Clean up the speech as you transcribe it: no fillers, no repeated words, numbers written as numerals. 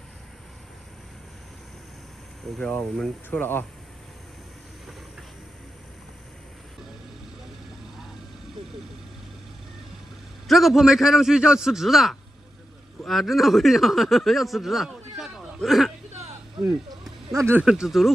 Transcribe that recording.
OK 啊，我们撤了啊。这个坡没开上去就要辞职的，啊，真的我跟你讲，要辞职的。嗯，那这走路。